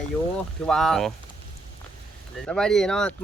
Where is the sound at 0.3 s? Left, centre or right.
Centre.